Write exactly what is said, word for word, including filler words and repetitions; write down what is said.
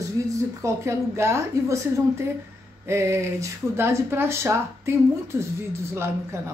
Vídeos em qualquer lugar e vocês vão ter é, dificuldade para achar. Tem muitos vídeos lá no canal.